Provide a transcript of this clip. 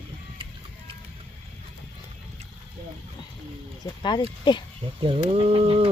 Ntxim qab tiag tiag. Siav kiag.